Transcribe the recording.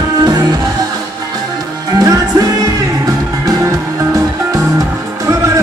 Nati.